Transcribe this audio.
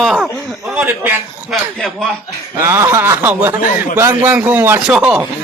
ผมก็ได้แปดแพ้พอ เอาเบิ่งเบิ่งเบิ่งคงวัดโชว์